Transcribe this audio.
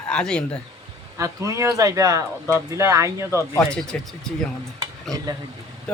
আজ যাইয়ুম দে। আর তুঁইও যাইবা, দর দিলে, আঁইও দর দিলে। আচ্ছা, আচ্ছা, আচ্ছা, ঠিক আছে। এইল্লা হইদ্দে। তো।